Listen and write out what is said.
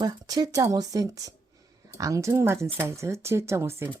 7.5cm 앙증맞은 사이즈 7.5cm.